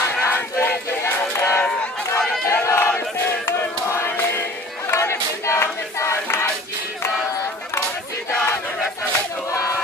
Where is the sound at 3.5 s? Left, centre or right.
Left.